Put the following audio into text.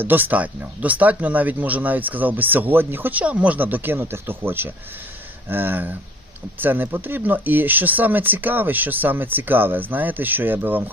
Достатньо. Достатньо, навіть, може, навіть сказав би сьогодні, хоча можна докинути, хто хоче. Це не потрібно. І що саме цікаве, знаєте, що я би вам